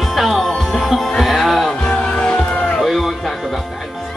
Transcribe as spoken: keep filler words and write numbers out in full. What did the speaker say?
Song. Well, we won't talk about that.